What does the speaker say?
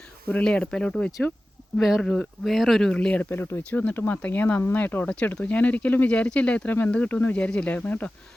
ഉരുളി അടുപ്പിലോട്ട് വെച്ചു, വേറൊരു ഉരുളി അടുപ്പിലോട്ട് വെച്ചു. എന്നിട്ട് മത്തങ്ങ നന്നായിട്ട് ഉടച്ചെടുത്തു. ഞാനൊരിക്കലും വിചാരിച്ചില്ല ഇത്രയും വെന്ത് കിട്ടുമെന്ന് വിചാരിച്ചില്ലായിരുന്നു കേട്ടോ.